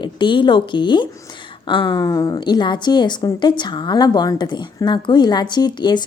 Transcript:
టీలోకి ఇలాచీ వేసుకుంటే చాలా బాగుంటుంది. నాకు ఇలాచీ వేసిన.